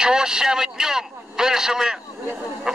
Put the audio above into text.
Чого ще ми днем вирішили?